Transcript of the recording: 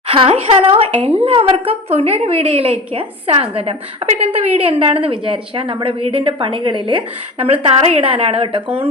Hi hello എല്ലാവർക്കും പുതിയൊരു വീഡിയോയിലേക്ക് സ്വാഗതം. അപ്പോൾ ഇന്നത്തെ വീഡിയോ എന്താണെന്ന് വിചാരിച്ചാൽ നമ്മുടെ വീടിന്റെ പണികളിൽ നമ്മൾ തറയിടാനാണ് കേട്ടോ.